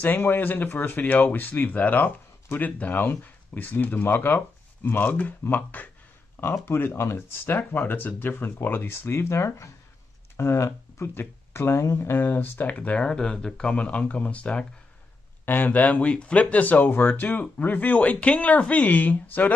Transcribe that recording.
Same way as in the first video, we sleeve that up, put it down, we sleeve the Muk up, put it on its stack. Wow, that's a different quality sleeve there. Put the Klang stack there, the common uncommon stack. And then we flip this over to reveal a Kingler V. So